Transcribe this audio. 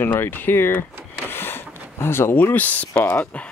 And right here, there's a loose spot.